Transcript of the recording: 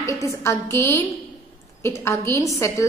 It again settles.